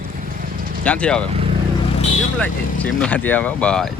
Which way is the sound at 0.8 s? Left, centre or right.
Centre.